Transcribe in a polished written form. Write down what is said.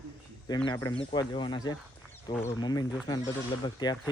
તો એમને આપણે મૂકવા જવાના છે. તો મમ્મી ને જોશના બધા લગભગ તૈયાર થઈ.